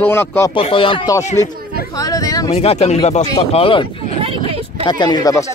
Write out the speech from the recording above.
Kapott olyan taslit. Mondjuk nekem is bebasztak, hallod? Nekem is bebasztak.